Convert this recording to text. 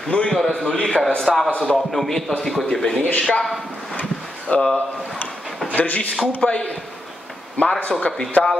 Nujno raznolika razstava sodobne umetnosti, kot je Beneška, drži skupaj Marxov Kapital.